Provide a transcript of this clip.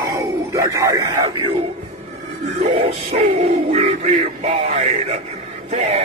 Now that I have you, your soul will be mine.